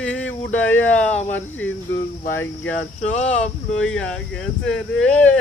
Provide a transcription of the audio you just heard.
উড়াইয়া আমার সিন্ধুক ভাঙ্গা সব লইয়া গেছে রে।